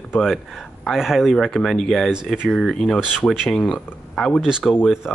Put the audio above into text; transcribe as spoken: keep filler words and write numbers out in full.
But I highly recommend you guys, if you're, you know, switching, I would just go with